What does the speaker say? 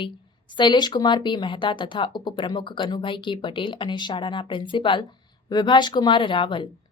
શૈલેષકુમાર પી મહેતા તથા ઉપપ્રમુખ કનુભાઈ કે પટેલ અને શાળાના પ્રિન્સિપાલ વિભાષકુમાર રાવલ.